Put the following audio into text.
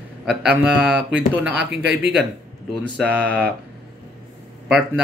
At ang kwento ng aking kaibigan doon sa part na